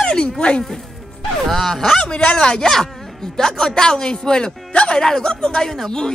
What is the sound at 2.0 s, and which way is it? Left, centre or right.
Speech, left.